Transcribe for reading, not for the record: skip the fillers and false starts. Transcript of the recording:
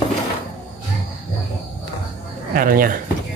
L-nya.